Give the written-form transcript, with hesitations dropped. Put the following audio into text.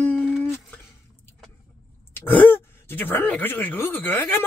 Huh?